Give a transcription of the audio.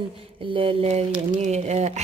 يعني.